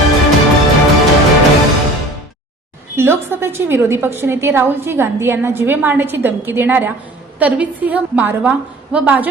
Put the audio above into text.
लोकसभेचे विरोधी पक्षनेते राहुलजी गांधी यांना जीवे मारण्याची धमकी देणाऱ्या तरवीतसिंह मारवा व भाजप.